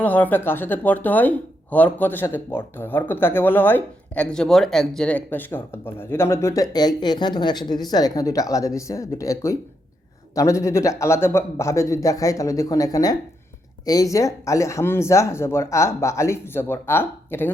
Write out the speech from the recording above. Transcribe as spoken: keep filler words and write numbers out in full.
হরফটা কার সাথে পড়তে হয়? হরকতের সাথে পড়তে হয়। হরকত কাকে বলা হয়? এক জবর, এক জেরে, এক পেশকে হরকত বলা হয়। যদি আমরা দুইটা এখানে তখন একসাথে দিচ্ছি আর এখানে দুইটা আলাদা দিচ্ছে, দুটো একই। তো আমরা যদি দুটো আলাদাভাবে যদি দেখাই, তাহলে দেখুন এখানে এই যে আলি হামজা জবর আ বা আলিফ জবর আ, এটা কিন্তু।